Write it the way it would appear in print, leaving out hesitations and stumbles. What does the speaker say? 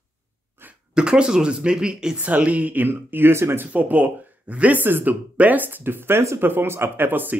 The closest was maybe Italy in USA 94, but this is the best defensive performance I've ever seen.